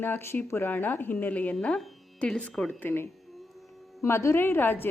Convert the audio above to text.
ಮೀನಾಕ್ಷಿ ಪುರಾಣ ಹಿನ್ನೆಲೆಯನ್ನು ತಿಳಿಸ್ಕೊಡ್ತೀನಿ. ಮಧುರೈ ರಾಜ್ಯ.